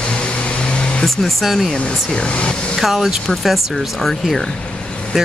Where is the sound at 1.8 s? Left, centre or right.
Left.